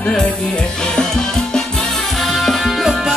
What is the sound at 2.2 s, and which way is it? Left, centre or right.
Music, centre.